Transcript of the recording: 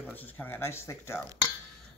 This is coming out nice thick dough.